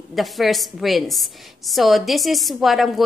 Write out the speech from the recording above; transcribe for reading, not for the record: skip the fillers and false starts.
the first rinse. So this is what I'm going